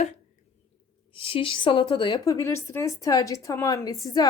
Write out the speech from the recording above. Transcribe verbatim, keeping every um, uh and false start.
Şiş salata da yapabilirsiniz. Tercih tamamıyla size.